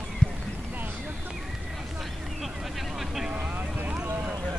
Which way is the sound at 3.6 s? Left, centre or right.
Right.